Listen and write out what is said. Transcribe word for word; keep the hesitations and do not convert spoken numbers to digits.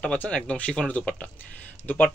পাচ্ছেন একদম শিফনের দুপাট্টা। দুপাট্টা।